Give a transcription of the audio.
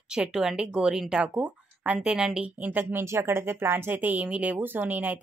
చెట్టు అండి, గోరింటాకు. అంతేనండి, ఇంతకు మించి అక్కడైతే ప్లాంట్స్ అయితే ఏమీ లేవు. సో నేనైతే